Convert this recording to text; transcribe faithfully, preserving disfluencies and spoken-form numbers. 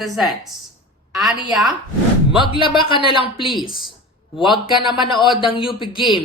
Citizens. Aniya, maglaba ka na lang please. Huwag ka na manood ng U P Game.